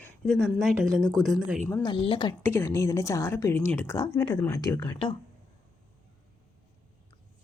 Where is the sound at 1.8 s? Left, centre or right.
Left.